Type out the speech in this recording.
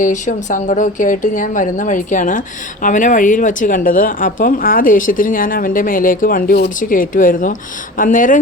ദേഷ്യവും സങ്കടമൊക്കെ ആയിട്ട് ഞാൻ വരുന്ന വഴിക്കാണ് അവനെ വഴിയിൽ വച്ച് കണ്ടത്. അപ്പം ആ ദേഷ്യത്തിന് ഞാൻ അവന്റെ മേലേക്ക് വണ്ടി ഓടിച്ച് കയറ്റുമായിരുന്നു. അന്നേരം.